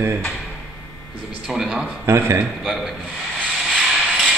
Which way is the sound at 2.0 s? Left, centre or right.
Right.